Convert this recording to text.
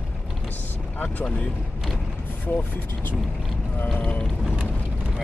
It's actually 4:52.